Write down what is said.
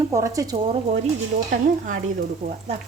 കുറച്ച് ചോറ് കോരി ഇതിലോട്ടങ്ങ് ആഡ് ചെയ്ത് കൊടുക്കുക.